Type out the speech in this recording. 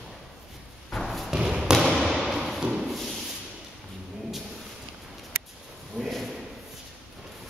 Muy bien.